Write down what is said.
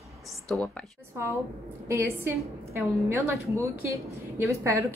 Estou apaixonada. Pessoal, esse é o meu notebook e eu espero